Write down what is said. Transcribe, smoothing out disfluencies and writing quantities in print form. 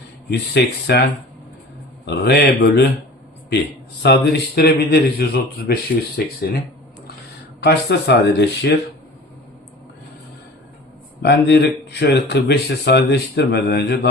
180 R bölü pi. Sadeleştirebiliriz 135'i 180'i. Kaçta sadeleşir? Ben direkt şöyle 45'te sadeleştirmeden önce.